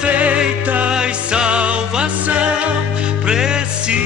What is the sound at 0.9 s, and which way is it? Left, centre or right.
Music, right.